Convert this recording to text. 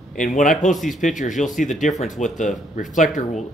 And when I post these pictures, you'll see the difference what the reflector will